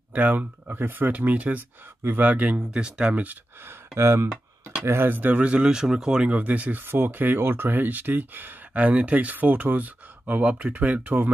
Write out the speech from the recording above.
down, okay, 30 meters without getting this damaged. It has the resolution recording of this is 4K Ultra HD, and it takes photos of up to 12